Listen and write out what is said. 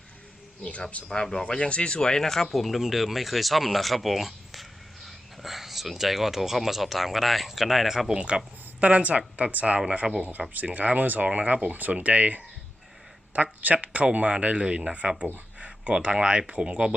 นี่ครับสภาพดอกก็ยังสวยๆนะครับ ผมเดิมๆไม่เคยซ่อมนะครับผม สนใจก็โทรเข้ามาสอบถามก็ได้นะครับ ผมกับตะลันศักดิ์ตัดซาวนะครับ ผมกับสินค้ามือสองนะครับ ผมสนใจ ทักแชทเข้ามาได้เลยนะครับ ผมก็ทางไลน์ผมก็เบ